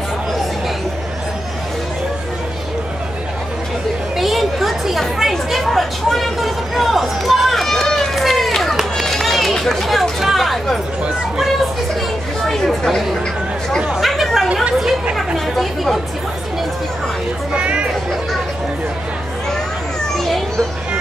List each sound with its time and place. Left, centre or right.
4.2 s a sound: centre
9.0 s run: centre
12.4 s chatter: centre
13.7 s chatter: centre
14.0 s chatter: centre
14.5 s chatter: centre
15.1 s chatter: centre
17.6 s a sound: right
20.2 s children playing: centre